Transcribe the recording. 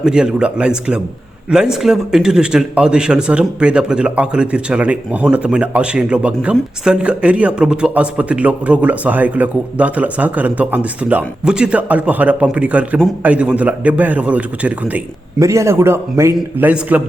Miryalaguda Lions Club international ఆదేశానుసారం పేద ప్రజల ఆకలి తీర్చాలనే మహోన్నతమైన ఆశయంలో భాగంగా స్థానిక ఏరియా ప్రభుత్వ ఆసుపత్రిలో రోగుల సహాయకులకు దాతల సహకారంతో అందిస్తున్న ఉచిత అల్పాహార పంపిణీ కార్యక్రమం 576వ రోజుకు చేరుకుంది. Miryalaguda main Lions club.